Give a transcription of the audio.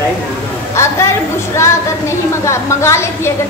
अगर बुशरा अगर नहीं मंगा लेती है अगर।